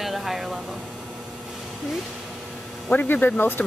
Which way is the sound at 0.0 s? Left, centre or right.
Centre.